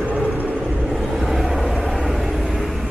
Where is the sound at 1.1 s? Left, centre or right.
Centre.